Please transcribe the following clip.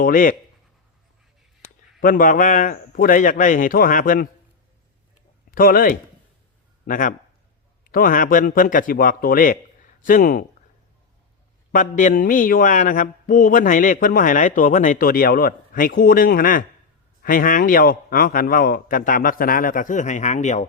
ตัวเลข เพิ่นบอกว่าผู้ใดอยากได้ให้โทรหาเพิ่น โทรเลยนะครับ โทรหาเพิ่นเพิ่นก็สิบอกตัวเลข ซึ่งประเด็นมีอยู่ว่านะครับ ปู่เพิ่นให้เลขเพิ่นบ่ให้หลายตัวเพิ่นให้ตัวเดียวโลดให้คู่หนึงหั้นนะให้หางเดียวเอาคันเว้ากันตามลักษณะแล้วก็คือให้หางเดียว